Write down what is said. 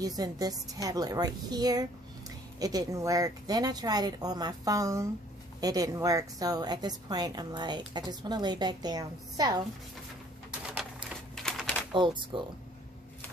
Using this tablet right here. It didn't work. Then I tried it on my phone. It didn't work. So at this point, I'm like, I just want to lay back down. So, old school.